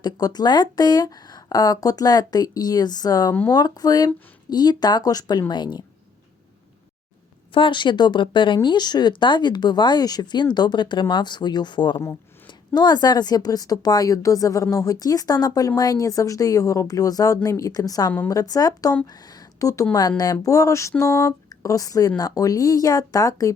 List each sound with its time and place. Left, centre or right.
0.0 s speech: left
7.5 s speech: left
8.6 s speech: left
12.5 s a woman's voice: left